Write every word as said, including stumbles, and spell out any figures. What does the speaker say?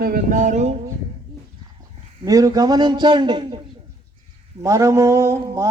విన్నారు. మీరు గమనించండి, మనము.